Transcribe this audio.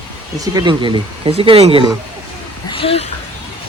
कशी कटिंग केली, कशी कटिंग केली?